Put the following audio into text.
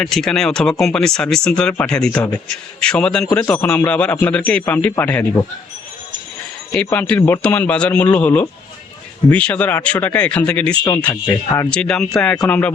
ঠিকানায় অথবা কোম্পানির সার্ভিস সেন্টারে পাঠিয়ে দিতে হবে। সমাধান করে তখন আমরা আবার আপনাদেরকে এই পাম্পটি পাঠিয়ে দিব। এই পাম্পটির বর্তমান বাজার মূল্য হলো 20,800 টাকা, এখান থেকে ডিসকাউন্ট থাকবে। আর যে দামটা এখন আমরা